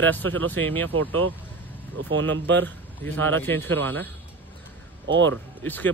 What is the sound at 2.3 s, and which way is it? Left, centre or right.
Speech, right.